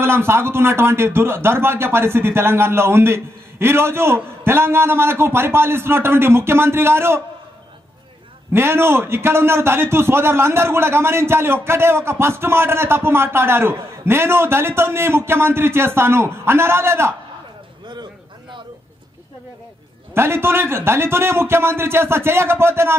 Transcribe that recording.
కేవలం సాగుతున్నటువంటి దౌర్భాగ్య పరిస్థితి తెలంగాణలో ఉంది. ఈరోజు తెలంగాణ మనకు పరిపాలిస్తున్నటువంటి ముఖ్యమంత్రి గారు, నేను ఇక్కడ ఉన్న దళితు సోదరులందరూ కూడా గమనించాలి, ఒక్కటే ఒక ఫస్ట్ మాటనే తప్పు మాట్లాడారు. నేను దళితుల్ని ముఖ్యమంత్రి చేస్తాను అన్నారా లేదా? దళితుని ముఖ్యమంత్రి చేస్తా, చేయకపోతే నా